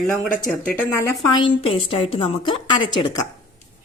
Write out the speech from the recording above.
വെള്ളവും കൂടെ ചേർത്തിട്ട് നല്ല ഫൈൻ പേസ്റ്റായിട്ട് നമുക്ക് അരച്ചെടുക്കാം.